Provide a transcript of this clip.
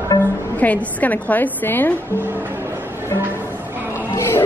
Okay, this is going to close soon.